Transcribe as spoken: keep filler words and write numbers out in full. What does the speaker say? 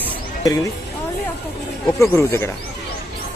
జరిగింది? ఓన్లీ ఒక్క గురువు. ఒక్క గురువు దగ్గర.